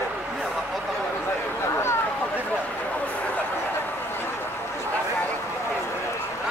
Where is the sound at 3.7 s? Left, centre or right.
Left.